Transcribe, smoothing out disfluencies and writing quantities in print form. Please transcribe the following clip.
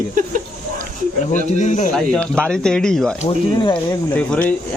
প্রতিদিন বাড়িতে এডি হয়। প্রতিদিন খাই এগুলো। তারপরে।